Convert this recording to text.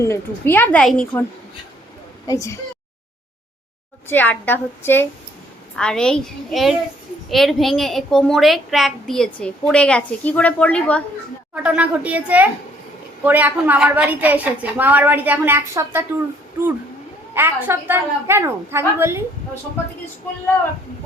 টুপি আর দেয়নি খন। এই যে হচ্ছে আড্ডা হচ্ছে। আর এই এর এর ভেঙে কোমরে ক্র্যাক দিয়েছে, পড়ে গেছে। কি করে পড়লি বল? ঘটনা ঘটিয়েছে করে এখন মামার বাড়িতে এসেছে। মামার বাড়িতে এখন এক সপ্তাহ ট্যুর, এক সপ্তাহ কেন থাকবি বললি? সোমবার থেকে স্কুল।